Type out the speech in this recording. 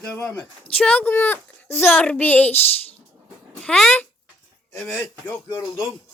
Devam et. Çok mu zor bir iş? He? Evet, çok yoruldum.